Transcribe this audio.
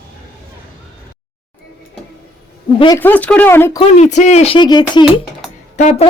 Breakfast করে অনেকক্ষণ নিচে এসে গেছি, তারপর।